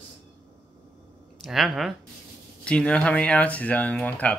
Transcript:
I don't know. Do you know how many ounces are in one cup?